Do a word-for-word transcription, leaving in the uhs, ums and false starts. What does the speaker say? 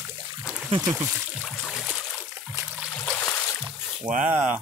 Wow.